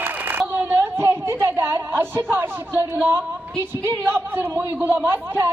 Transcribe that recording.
Sağlığını tehdit eden aşı karşıtlarına hiçbir yaptırım uygulamazken.